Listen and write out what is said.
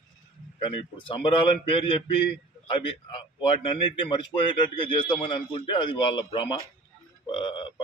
కానీ ఇప్పుడు సంబరాలని పేరు చెప్పి అవి వాటిని అన్నింటినీ మర్చిపోయేటట్టుగా చేస్తామని అనుకుంటే అది వాళ్ళ భ్రమ.